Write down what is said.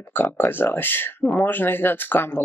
Как оказалось. Можно сделать камбалу.